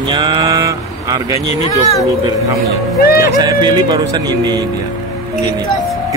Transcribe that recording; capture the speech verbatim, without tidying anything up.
Harganya ini dua puluh dirham ya. Yang saya pilih barusan ini dia. Ini nih.